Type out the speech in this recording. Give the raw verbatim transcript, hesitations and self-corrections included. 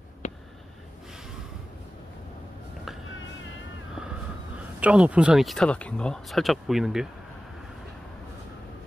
저 높은 산이 키타다케인가? 살짝 보이는 게.